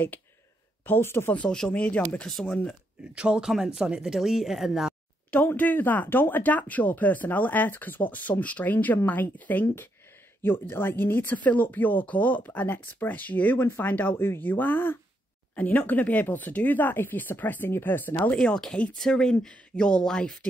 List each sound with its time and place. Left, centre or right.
0.8 s speech: left
1.3 s speech: centre
2.7 s speech: centre
5.3 s speech: left
18.2 s speech: centre